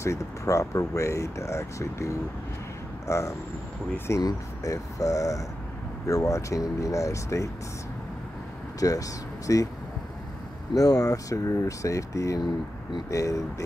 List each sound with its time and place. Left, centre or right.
0.0 s speech: left
4.2 s speech: left
8.7 s speech: left
10.8 s speech: left